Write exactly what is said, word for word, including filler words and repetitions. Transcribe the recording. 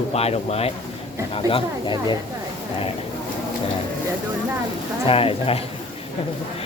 ปลายดอกไม้นะครับเนาะใจเย็นใช่ ใช่ เดี๋ยวโดนหน้าหรือ ใช่ใช่